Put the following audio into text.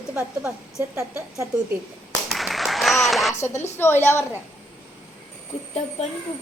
10 പച്ച തത്ത ചത്തുകുത്തിയിട്ട്. ആ ലാസ്റ്റത്തിൽ സ്ലോയിലാ പറഞ്ഞ. കുട്ടപ്പൻ.